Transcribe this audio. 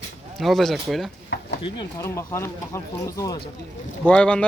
Ne olacak böyle? Bilmiyorum, Tarım Bakanı, bakalım sonumuz ne olacak. Bu hayvanlar.